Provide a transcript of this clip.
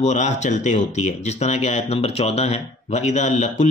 वो राह चलते होती है। जिस तरह की आयत नंबर 14 है, वइज़ा।